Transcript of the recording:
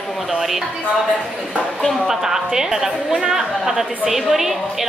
Pomodori con patate, da una patate savory e